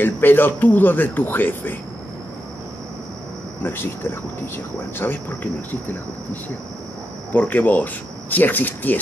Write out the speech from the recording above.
El pelotudo de tu jefe. No existe la justicia, Juan. ¿Sabés por qué no existe la justicia? Porque vos, si existiese,